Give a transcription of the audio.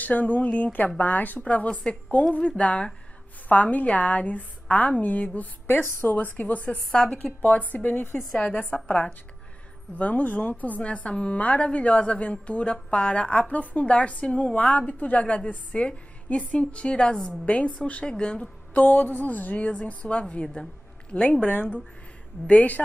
Deixando um link abaixo para você convidar familiares, amigos, pessoas que você sabe que pode se beneficiar dessa prática. Vamos juntos nessa maravilhosa aventura para aprofundar-se no hábito de agradecer e sentir as bênçãos chegando todos os dias em sua vida. Lembrando, deixa